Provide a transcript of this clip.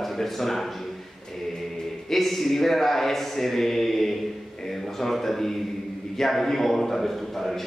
Personaggi, e si rivelerà essere una sorta di chiave di volta per tutta la vicenda.